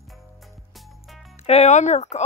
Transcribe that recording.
Hey, I'm your.